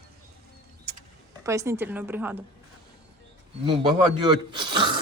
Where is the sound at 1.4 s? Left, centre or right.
Centre.